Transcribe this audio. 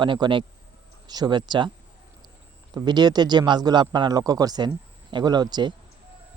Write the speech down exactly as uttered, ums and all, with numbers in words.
অনেক অনেক শুভেচ্ছা। তো ভিডিওতে যে মাছগুলো আপনারা লক্ষ্য করছেন, এগুলো হচ্ছে।